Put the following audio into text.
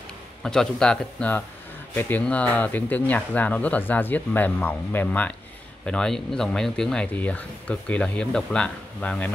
Nó cho chúng ta cái tiếng nhạc ra nó rất là da diết, mềm mỏng, mềm mại. Phải nói những dòng máy nâng tiếng này thì cực kỳ là hiếm, độc lạ. Và ngày hôm